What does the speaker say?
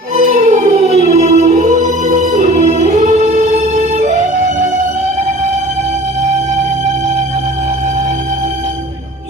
(no speech)